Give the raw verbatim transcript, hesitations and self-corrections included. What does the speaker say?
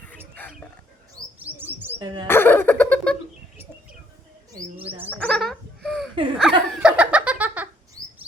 అయ్యో, రాలే.